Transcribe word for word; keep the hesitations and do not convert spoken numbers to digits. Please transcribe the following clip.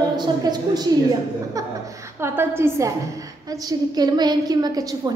شاركات كلشي هي وعطات اتساع. هادشي اللي كاين. المهم كما كتشوفوا.